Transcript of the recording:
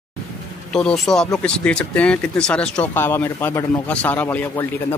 तो दोस्तों आप लोग किसी देख सकते हैं कितने सारे स्टॉक आया हुआ मेरे पास बटनों का, सारा बढ़िया क्वालिटी के अंदर।